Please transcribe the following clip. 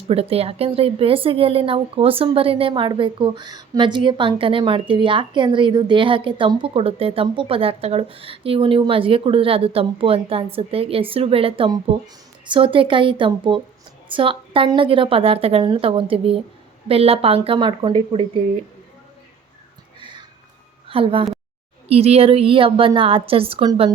ಬಿಡುತ್ತೆ. ಯಾಕೆಂದರೆ ಈ ಬೇಸಿಗೆಯಲ್ಲಿ ನಾವು ಕೋಸಂಬರಿನೇ ಮಾಡಬೇಕು, ಮಜ್ಜಿಗೆ ಪಾನಕನೇ ಮಾಡ್ತೀವಿ. ಯಾಕೆ ಅಂದರೆ ಇದು ದೇಹಕ್ಕೆ ತಂಪು ಕೊಡುತ್ತೆ. ತಂಪು ಪದಾರ್ಥಗಳು ಇವು. ನೀವು ಮಜ್ಜಿಗೆ ಕುಡಿದ್ರೆ ಅದು ತಂಪು ಅಂತ ಅನಿಸುತ್ತೆ. ಹೆಸ್ರುಬೇಳೆ ತಂಪು, ಸೌತೆಕಾಯಿ ತಂಪು. ಸೊ ತಣ್ಣಗಿರೋ ಪದಾರ್ಥಗಳನ್ನು ತಗೊತೀವಿ, ಬೆಲ್ಲ ಪಾನಕ ಮಾಡ್ಕೊಂಡು ಕುಡಿತೀವಿ ಅಲ್ವಾ? ಹಿರಿಯರು ಈ ಹಬ್ಬನ ಆಚರಿಸ್ಕೊಂಡು ಬಂದು.